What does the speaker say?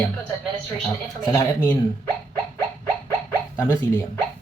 Input administration นะครับใส่รหัส information. แอดมิน ตามด้วยสี่เหลี่ยม